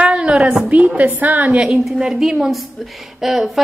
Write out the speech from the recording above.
Razbite sanje in ti naredi.